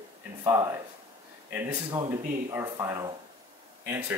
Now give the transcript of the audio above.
And 5. And this is going to be our final answer.